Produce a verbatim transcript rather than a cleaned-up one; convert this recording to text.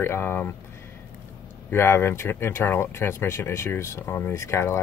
Um, you have inter internal transmission issues on these Cadillacs.